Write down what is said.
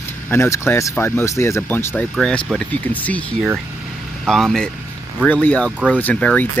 I know it's classified mostly as a bunch type grass, but if you can see here, it really grows in very